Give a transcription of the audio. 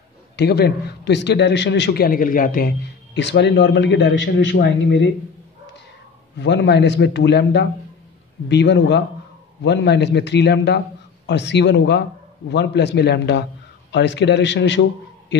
ठीक है फ्रेंड, तो इसके डायरेक्शन रेशियो क्या निकल के आते हैं, इस वाले नॉर्मल के डायरेक्शन रेशियो आएंगे मेरे 1 माइनस में 2 lambda, B1 होगा 1 माइनस में 3 लैम्डा और C1 होगा 1 प्लस में लैम्डा। और इसके डायरेक्शन रेशियो।